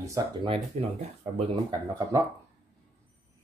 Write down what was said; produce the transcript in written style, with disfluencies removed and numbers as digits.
ซอสจักหน่อยนะพี่น้องเด้อ มาเบิ่งนำกันเนาะครับเนาะ